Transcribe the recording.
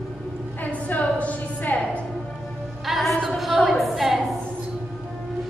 And so she said, As the poet says.